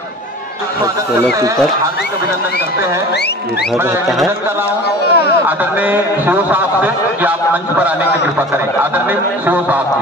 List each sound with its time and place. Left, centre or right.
5.1 s speech: left
5.9 s a man's voice: centre